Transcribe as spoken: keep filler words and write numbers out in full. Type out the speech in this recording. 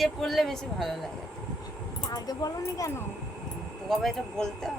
পরলে বেশি ভালো লাগে। আগে বলোনি কেন? তো কবে এটা বলতে।